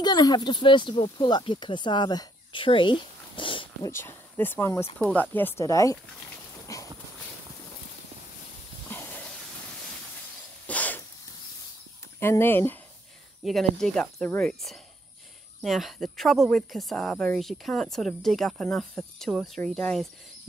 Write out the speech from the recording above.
You're going to have to first of all pull up your cassava tree, which this one was pulled up yesterday. And then you're going to dig up the roots. Now, the trouble with cassava is you can't sort of dig up enough for 2 or 3 days.